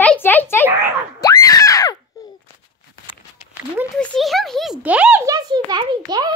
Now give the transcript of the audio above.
You want to see him? He's dead. Yes, he's very dead.